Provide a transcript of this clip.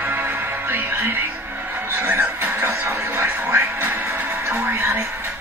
What are you hiding? Selena, don't throw your life away. Don't worry, honey.